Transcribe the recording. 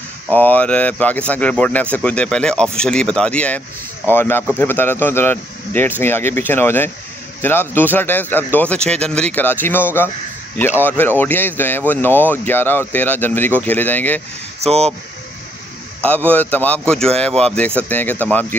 और Pakistan cricket board ने आपसे कुछ देर पहले ऑफिशियली बता दिया है और मैं आपको फिर बता रहा हूँ, ज़रा डेट्स कहीं आगे पीछे ना हो जाएँ। जनाब, दूसरा टेस्ट अब 2 से 6 जनवरी कराची में होगा ये, और फिर ODIs जो हैं वो 9, 11 और 13 जनवरी को खेले जाएंगे। सो अब तमाम कुछ जो है वो आप देख सकते हैं कि तमाम चीज़।